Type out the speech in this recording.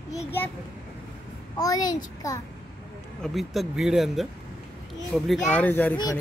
ये गया ऑरेंज का। अभी तक भीड़ है अंदर, पब्लिक आ रहे जा रही खाने।